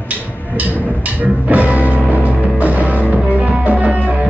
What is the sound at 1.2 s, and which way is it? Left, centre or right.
Music, right.